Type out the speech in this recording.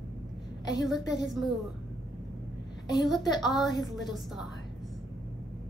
And he looked at his moon. And he looked at all his little stars.